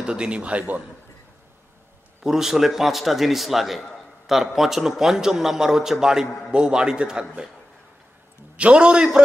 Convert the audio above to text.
দিনী ভাই বোন, পুরুষ হলে পাঁচটা জিনিস লাগে, তার পঞ্চম নাম্বার হচ্ছে বাড়ি, বউ বাড়িতে থাকবে। জরুরি।